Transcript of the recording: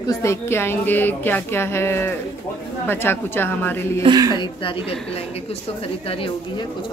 कुछ देख के आएंगे क्या क्या है बचा कुचा हमारे लिए, खरीदारी करके लाएंगे। कुछ तो खरीदारी होगी है, कुछ।